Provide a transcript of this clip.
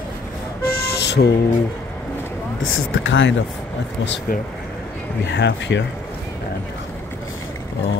So this is the kind of atmosphere we have here, and.